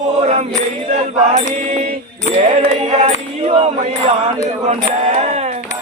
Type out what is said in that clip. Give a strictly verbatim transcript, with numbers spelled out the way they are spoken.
பூரம் எய்தல் பாடி ஏழை அடியோமை ஆண்டு கொண்ட.